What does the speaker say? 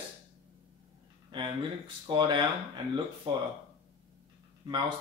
And we're going to scroll down and look for mouse.